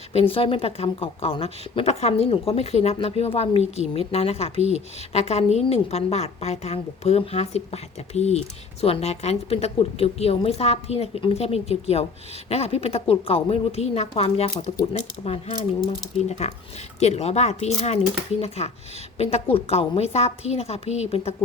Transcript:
เป็นสร้อยเม็ดประคำเก่าๆนะเม็ดประคำนี้หนูก็ไม่เคยนับนะพี่ว่ามีกี่เม็ดนะนะคะพี่รายการนี้ 1,000 บาทปลายทางบวกเพิ่ม 50 บาทจ้ะพี่ ส่วนรายการเป็นตะกรุดเกลียวๆไม่ทราบที่นะไม่ใช่เป็นเกลียวๆนะคะพี่เป็นตะกรุดเก่าไม่รู้ที่นะความยาวของตะกรุดน่าจะประมาณ 5 นิ้วมั้งค่ะพี่นะคะ700 บาทพี่ 5 นิ้วจ้ะพี่นะคะ เป็นตะกรุดเก่าไม่ทราบที่นะคะ พี่เป็นตะกรุด